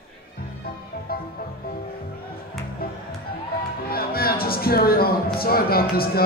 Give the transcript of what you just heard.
Yeah, man, just carry on. Sorry about this, guys.